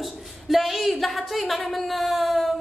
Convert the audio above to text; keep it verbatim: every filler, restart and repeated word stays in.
لا عيد لا حتى شيء، معناها من.